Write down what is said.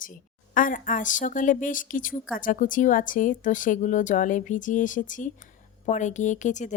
আর আজ সকালে বেশ কিছু কাচাকুচিও আছে, তো সেগুলো জলে ভিজিয়ে এসেছি, পরে গিয়ে কেচে দেব।